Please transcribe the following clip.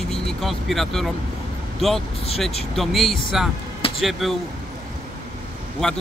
Konspiratorom dotrzeć do miejsca, gdzie był ładunek.